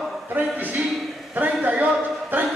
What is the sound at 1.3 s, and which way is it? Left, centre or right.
Speech, right.